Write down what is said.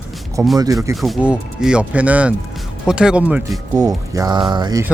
건물도 이렇게 크고 이 옆에는 호텔 건물도 있고, 야, 이